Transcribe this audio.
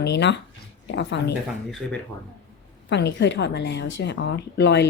นี้เนาะเดี๋ยวเอาฝั่งนี้ แต่ฝั่งนี้เคยไปถอดมา ฝั่งนี้เคยถอดมาแล้วใช่ไหมอ๋อรอย